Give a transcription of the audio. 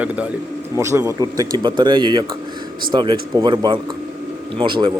Так далі. Можливо, тут такі батареї, як ставлять в повербанк. Можливо.